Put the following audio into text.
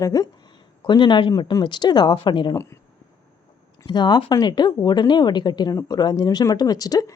பிறகு கொஞ்ச நாழி மட்டும் வச்சுட்டு இதை ஆஃப் பண்ணிடணும். இதை ஆஃப் பண்ணிவிட்டு உடனே வடிகட்டிடணும். ஒரு 5 நிமிஷம் மட்டும் வச்சுட்டு.